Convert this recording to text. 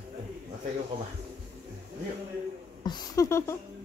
Matayo ka ba? Tayo.